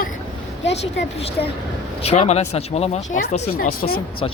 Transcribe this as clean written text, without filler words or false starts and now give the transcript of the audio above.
Gerçekten pişti. Çıkarma lan, saçmalama. Şey yapmışlar. Hastasın, hastasın. Saç.